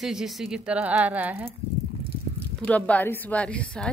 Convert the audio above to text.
झिसी की तरह आ रहा है, पूरा बारिश बारिश आज।